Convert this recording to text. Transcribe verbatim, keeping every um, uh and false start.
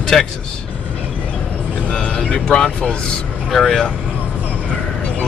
Texas, in the New Braunfels area.